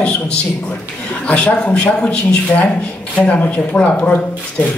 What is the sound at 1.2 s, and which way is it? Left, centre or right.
Speech, left.